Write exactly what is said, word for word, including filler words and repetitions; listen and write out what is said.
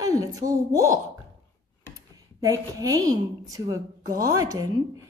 a little walk. They came to a garden.